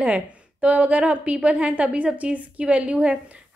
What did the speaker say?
है। तो अगर हम पीपल हैं तभी सब चीज़ की वैल्यू है।